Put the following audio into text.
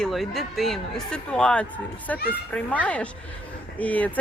І дитину, і ситуацію, і все ти сприймаєш. І це.